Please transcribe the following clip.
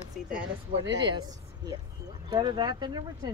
See, that is what it is. Yes. Better that than a retention.